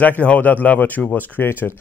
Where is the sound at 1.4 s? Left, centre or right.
Left.